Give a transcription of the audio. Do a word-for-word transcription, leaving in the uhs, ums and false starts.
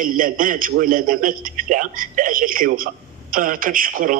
لا مات ولا ما مات، ديك الساعة الأجل كيوفى. فكنشكرهم.